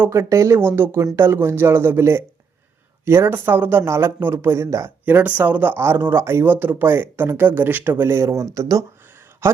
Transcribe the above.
ಮಾರುಕಟ್ಟೆಯಲ್ಲಿ ಒಂದು ಕ್ವಿಂಟಲ್ ಗೊಂಜಾಳದ ಬೆಲೆ 2400 ರೂಪಾಯಿದಿಂದ 2650 ರೂಪಾಯಿ ತನಕ ಗರಿಷ್ಠ ಬೆಲೆ ಇರುವಂಥದ್ದು.